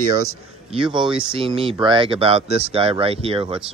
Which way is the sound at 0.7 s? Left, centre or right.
Centre.